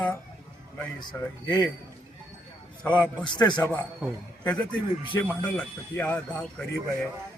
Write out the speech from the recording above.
नाही हे सभा बसते सभा, त्याचा ते विषय मांडायला लागतं की हा गाव गरीब आहे.